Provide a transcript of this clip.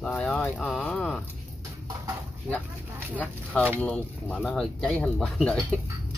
Trời ơi, rất thơm luôn mà nó hơi cháy hình bên rồi.